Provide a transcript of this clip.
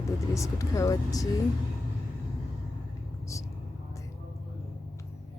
দুধ বিস্কুট খাওয়াচ্ছি।